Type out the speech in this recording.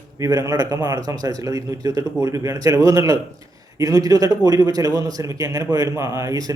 വിവരങ്ങളടക്കം ആൾ സംസാരിച്ചിട്ടുള്ളത്. 228 കോടി രൂപയാണ് ചിലവ് വന്നിട്ടുള്ളത്. 228 കോടി രൂപ ചിലവ് വന്ന സിനിമയ്ക്ക് എങ്ങനെ പോയാലും ഈ സിനിമ.